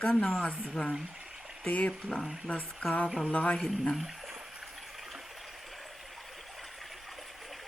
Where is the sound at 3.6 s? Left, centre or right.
Centre.